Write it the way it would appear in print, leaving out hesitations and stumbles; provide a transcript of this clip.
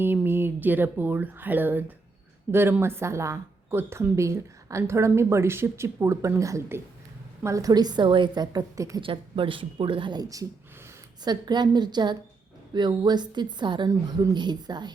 मीठ, जिरंपूड, हळद, गरम मसाला, कोथिंबीर आणि थोडं मी बडीशेपची पूड पण घालते. मला थोडी सवयच आहे प्रत्येक ह्याच्यात बडीशेप पूड घालायची. सगळ्या मिरच्यात व्यवस्थित सारण भरून घ्यायचं आहे.